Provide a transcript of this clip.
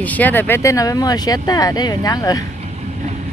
Xe để bé tên nó bé mua xe ta đây rồi nhắn rồi.